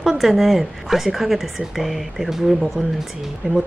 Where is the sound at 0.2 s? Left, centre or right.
Centre.